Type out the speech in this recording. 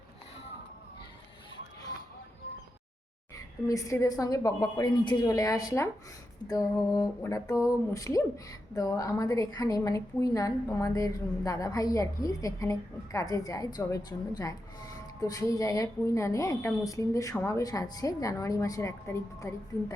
তো মিস্ত্রিদের সঙ্গে বকবক করে নিচে চলে আসলাম। তো ওরা তো মুসলিম, তো আমাদের এখানে মানে পুইনান তোমাদের দাদা ভাই আর কি যেখানে কাজে যায়, জবের জন্য যায়, তো সেই জায়গায় পুইনানে একটা মুসলিমদের সমাবেশ আছে জানুয়ারি মাসের 1 তারিখ, 2 তারিখ, 3 তারিখ।